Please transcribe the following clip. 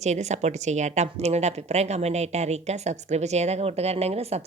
ചെയ്ത് സപ്പോർട്ട് ചെയ്യാം കേട്ടോ. നിങ്ങളുടെ അഭിപ്രായം കമൻറ്റായിട്ട് അറിയിക്കുക. സബ്സ്ക്രൈബ് ചെയ്ത കൂട്ടുകാരുണ്ടെങ്കിൽ.